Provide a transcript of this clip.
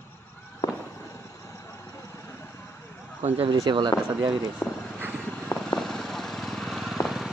कौन सा ब्रिज से बोला था? सदिया ब्रिज।